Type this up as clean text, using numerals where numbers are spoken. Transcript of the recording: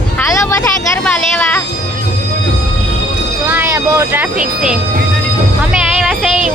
હાલો બધા ગરબા લેવા. તો અહીંયા બહુ ટ્રાફિક છે. અમે આવ્યા છે.